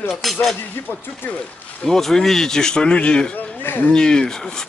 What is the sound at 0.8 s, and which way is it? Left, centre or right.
Speech, left.